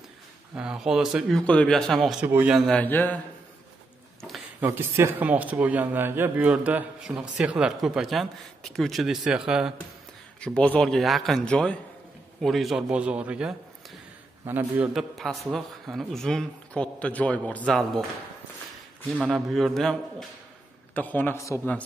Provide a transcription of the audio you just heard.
Xohlasa uy qilib yashamoqchi bo'lganlarga yoki sex qilmoqchi bo'lganlarga bu yerda shunaqa sexlar ko'p ekan. Tikuvchilik sexi, shu bozorga yaqin joy, O'rikzor bozoriga. Mana bu yerda pastliq, mana uzun katta joy bor, zal bor. Mana bu yerda ham bitta xona hisoblansa.